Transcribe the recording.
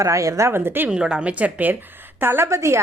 ராயர் தான் வந்துட்டு இவங்களோட அமைச்சர் பேர். தளபதி.